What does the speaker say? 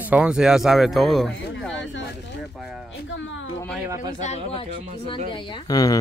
11 ya sabe todo. Es como que le pregunta algo a Chiquimán de allá.